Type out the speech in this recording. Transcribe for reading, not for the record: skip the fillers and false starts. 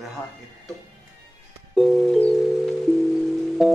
Ha, itu.